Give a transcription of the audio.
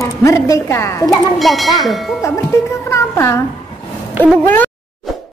Merdeka. Tidak merdeka. Loh, kok nggak merdeka, kenapa? Ibu guru.